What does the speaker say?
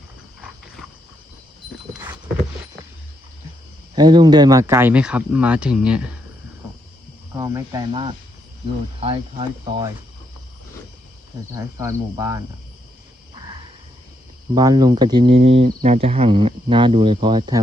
ให้ลุงเดินมาไกลไหมครับ มาถึงเนี่ย ก็ไม่ไกลมาก อยู่ท้ายซอย ท้ายซอยหมู่บ้านอะ บ้านลุงกับที่นี่นี่น่าจะห่างน่าดูเลยเพราะว่าแถว